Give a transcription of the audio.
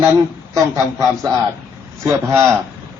นั้นต้องทำความสะอาดเสื้อผ้า